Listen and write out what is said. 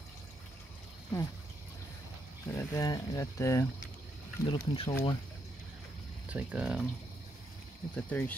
Huh. I got that. I got the little controller. It's like it's a 30.